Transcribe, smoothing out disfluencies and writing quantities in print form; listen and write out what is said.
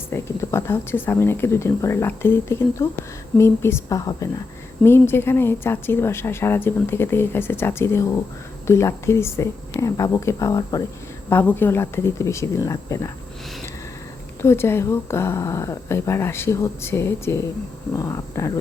কিন্তু কথা হচ্ছে সামিনাকে 2 দিন পরে লাথি দিতে কিন্তু মিম পিসপা হবে না। মিম যেখানে চাচির বাসায় সারা জীবন থেকে থেকে গেছে, চাচিরেও দুই লাথি দিছে, হ্যাঁ, বাবুকে পাওয়ার পরে বাবুকেও লাথি দিতে বেশি দিন লাগবে না। তো যাই হোক, এবার আসি হচ্ছে যে আপনার।